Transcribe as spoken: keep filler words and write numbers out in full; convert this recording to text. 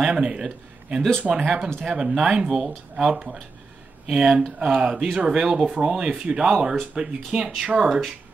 Laminated, and this one happens to have a nine volt output. And uh, these are available for only a few dollars, but you can't charge.